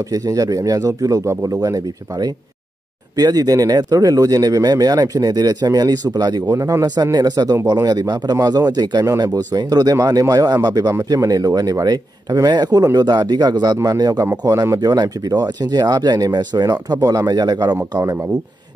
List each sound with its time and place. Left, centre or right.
0.1 s speech: right
14.4 s speech: right
18.0 s speech: right